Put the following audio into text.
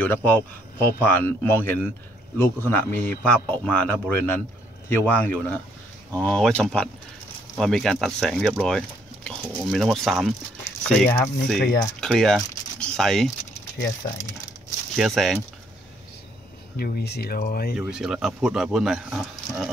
อยู่นะพอผ่านมองเห็นรูปลักษณะมีภาพออกมานะครับบริเวณนั้นที่ว่างอยู่นะฮะอ๋อไว้สัมผัส ว่ามีการตัดแสงเรียบร้อยโอ้โหมีทั้งหมด3 เคลียร์ครับนี่เคลียร์ เคลียร์ใส เคลียร์ใส เคลียร์แสง UV 400 UV 400อ่ะพูดหน่อยพูดหน่อยอ่ะ